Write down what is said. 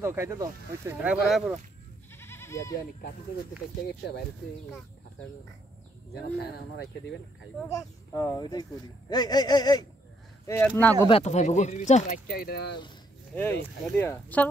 দাও, খাইতে দাও, হইছে, আয় পড়ো, আয় পড়ো। ইয়া দিয়া নি কাটিতে করতে কাটতে কাটতে বাইরেতে খাঁচার যেন খায় না, ওনার রেখে দিবেন, খাইব। হ্যাঁ, ওইটাই করি। এই এই এই এই এই। না গো, ব্যথা পাইবো গো, যা। রাখিয়া এটা। এই নাদিয়া। সর।